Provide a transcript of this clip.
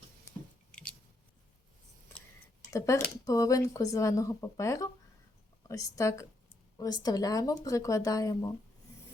Тепер половинку зеленого паперу ось так виставляємо, прикладаємо.